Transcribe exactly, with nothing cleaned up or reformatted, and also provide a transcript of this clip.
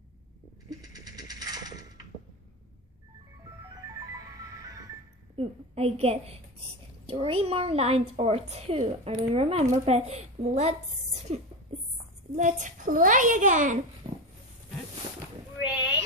I get three more nines or two. I don't remember, but let's let's play again.